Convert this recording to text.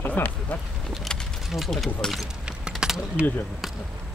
16, tak? No to słuchajcie. No, jedziemy.